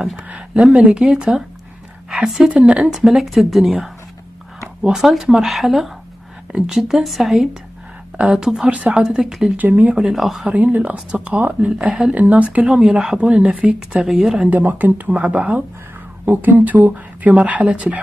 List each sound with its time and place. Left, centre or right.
0.1 s speech: centre
4.8 s speech: centre
9.1 s speech: centre
9.6 s speech: right
9.9 s speech: centre
10.5 s speech: right
12.6 s speech: centre
14.5 s speech: right